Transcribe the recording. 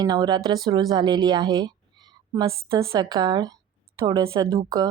नवरात्र सुरू झालेली आहे. मस्त सकाळ, थोडंसं धुकं.